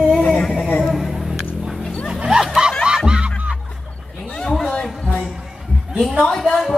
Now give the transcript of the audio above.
เป็นไงเป็นไง อย่างนี้รู้เลย ใคร หญิงน้อยเดิน